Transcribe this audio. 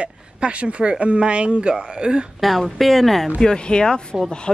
Passion fruit and mango. Now with B&M, you're here for the